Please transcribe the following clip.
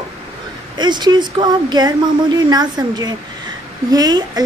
इस चीज़ को आप गैर मामूली ना समझें। ये।